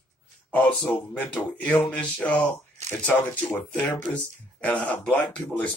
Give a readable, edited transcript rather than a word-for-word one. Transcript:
Also, mental illness, y'all, and talking to a therapist, and how black people